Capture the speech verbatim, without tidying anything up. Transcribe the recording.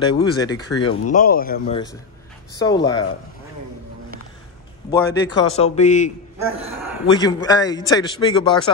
Day we was at the crib, Lord have mercy. So loud. Boy, this car so big. We can, hey, you take the speaker box out.